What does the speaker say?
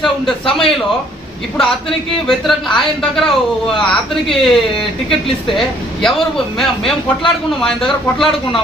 ఉండే సమయంలో ఇప్పుడు అతనికి వ్యతిరేకంగా ఆయన దగ్గర అతనికి టికెట్లు ఇస్తే ఎవరు మేము కొట్లాడుకున్నాం, ఆయన దగ్గర కొట్లాడుకున్నాం.